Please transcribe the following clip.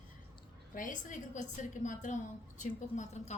Price దగ్గరికి వచ్చేసరికి మాత్రం చింపుకు మాత్రం.